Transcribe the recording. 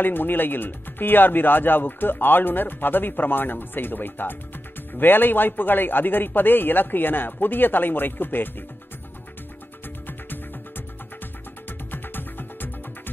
முன்னிலையில் TRB ராஜாவுக்கு ஆளுநர் பதவி பிரமாணம் செய்து வைத்தார். வேலை வாய்ப்புகளை அதிகரிப்பதே இலக்கு என புதிய தலைமுறைக்கு பேட்டி.